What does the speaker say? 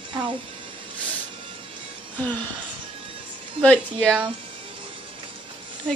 Ow. But yeah. I